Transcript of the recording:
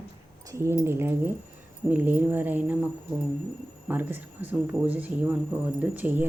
చెయ్యండి ఇలాగే. మీరు లేని వారైనా మాకు మార్గశిర మాసం పూజ చెయ్యమనుకోవద్దు, చెయ్యాలి.